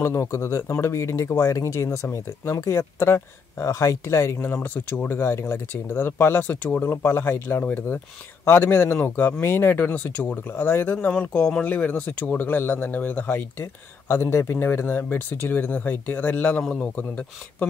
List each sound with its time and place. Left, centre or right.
0.0 s speech: left; by 16.6 s centre
16.6 s a man's voice: centre